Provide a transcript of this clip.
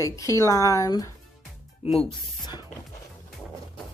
Key lime mousse.